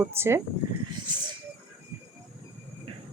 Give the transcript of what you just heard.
হচ্ছে।